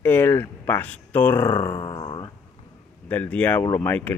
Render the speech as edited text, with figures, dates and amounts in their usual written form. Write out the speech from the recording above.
El pastor del diablo Michael.